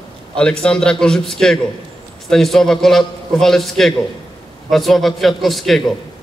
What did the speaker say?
Aleksandra Korzybskiego, Stanisława Kowalewskiego, Wacława Kwiatkowskiego.